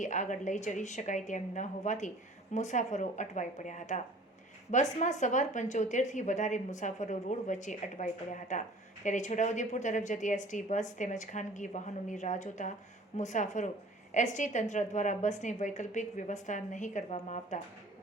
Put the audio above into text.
આગળ લઈ જઈ શકાય તેમ ન હોવાથી મુસાફરો અટવાઈ પડ્યા હતા. બસમાં સવાર 75થી વધારે મુસાફરો રોડ વચ્ચે અટવાઈ પડ્યા હતા. ત્યારે છોટાઉદેપુર તરફ જતી એસટી બસ તેમજ ખાનગી વાહનોની રાહ જોતા મુસાફરો એસટી તંત્ર દ્વારા બસની વૈકલ્પિક વ્યવસ્થા નહીં કરવામાં આવતા.